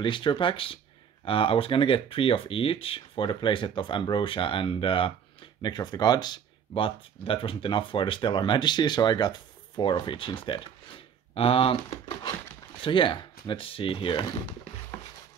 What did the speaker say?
Blister packs. I was gonna get 3 of each for the playset of Ambrosia and Nectar of the Gods, but that wasn't enough for the Stellar Majesty, so I got 4 of each instead. So yeah, let's see here.